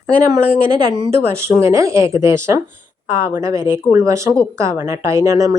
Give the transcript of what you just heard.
അങ്ങനെ നമ്മളിങ്ങനെ രണ്ട് വശം ഇങ്ങനെ ഏകദേശം ആവണ വരേക്ക് ഉൾവശം കുക്കാവണം കേട്ടോ. അതിനാണ് നമ്മൾ.